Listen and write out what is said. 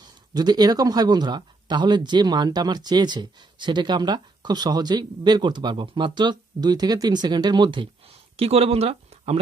যদি এরকম হয় বন্ধুরা, তাহলে যে মানটা আমার চেয়েছে সেটাকে আমরা খুব সহজেই বের করতে পারবো মাত্র 2 থেকে 3 সেকেন্ডের মধ্যেই। কি করে বন্ধুরা? আমরা